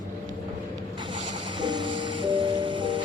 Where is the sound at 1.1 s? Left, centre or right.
Centre.